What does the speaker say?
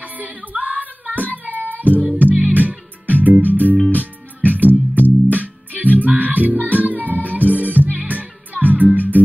I said, what a mighty good man. He's a mighty, mighty good man, y'all.